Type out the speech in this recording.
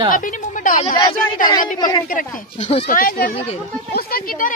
अभी नहीं मुंह में डालना, अभी नहीं डालना, अभी पकड़ के रखें। उसका किधर?